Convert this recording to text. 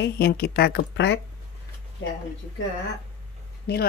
yang kita geprek, dan juga ini.